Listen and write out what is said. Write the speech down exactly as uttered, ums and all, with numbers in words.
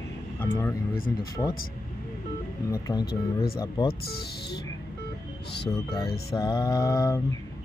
I'm not erasing the fault. I'm not trying to erase a bot. So guys, um.